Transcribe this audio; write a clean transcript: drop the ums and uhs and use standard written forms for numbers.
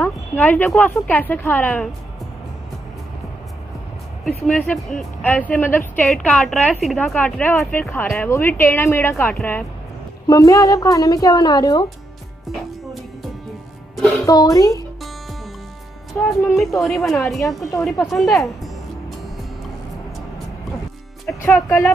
Guys देखो आंसू कैसे खा रहा है, इसमें से ऐसे मतलब स्ट्रेट काट रहा है, सीधा काट रहा है और फिर खा रहा है, वो भी टेढ़ा मेढ़ा काट रहा है। मम्मी आज आप खाने में क्या बना रहे हो? तोरी की सब्जी। तोरी? तो आज मम्मी तोरी बना रही है, आपको तोरी पसंद है? अच्छा कल।